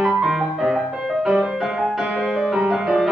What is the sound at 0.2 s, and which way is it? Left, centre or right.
Music, centre.